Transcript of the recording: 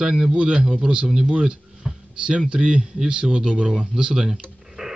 Не буде, вопросов не будет. 7-3 и всего доброго. До свидания.